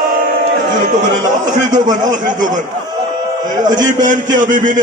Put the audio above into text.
आखिरी दो बन, आखिरी दो बन। अजीब बहन किया बीबी ने।